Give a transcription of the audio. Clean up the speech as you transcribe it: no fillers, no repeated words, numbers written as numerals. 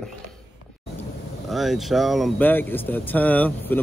All right, y'all, I'm back. It's that time. Finna